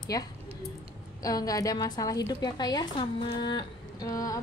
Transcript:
Ya, nggak ada masalah hidup ya, Kak, ya, sama.